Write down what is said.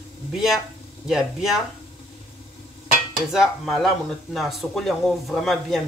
Bien ya bien, eza malamu, na sokoli yango vraiment bien.